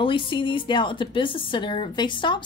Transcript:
Only see these now at the business center. They stopped